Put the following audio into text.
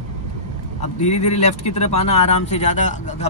अब धीरे धीरे लेफ्ट की तरफ आना आराम से, ज़्यादा।